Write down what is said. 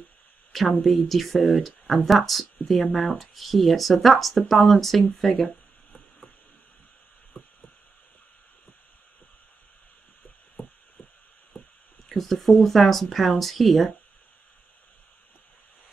can be deferred, and that's the amount here. So that's the balancing figure, because the £4,000 here.